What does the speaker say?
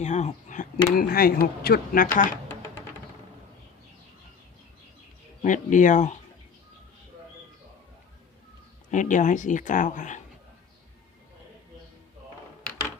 5 6เน้นให้6ชุดนะคะ เม็ดเดียว เม็ดเดียวให้49ค่ะ